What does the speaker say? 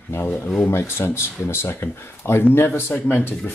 Now that will all make sense in a second. I've never segmented before.